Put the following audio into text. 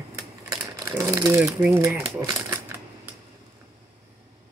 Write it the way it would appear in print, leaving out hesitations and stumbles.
So I'll do a green apple.